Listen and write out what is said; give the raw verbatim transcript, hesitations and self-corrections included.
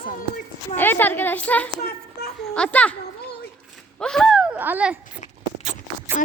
Evet arkadaşlar. Atla. Uhu, alın.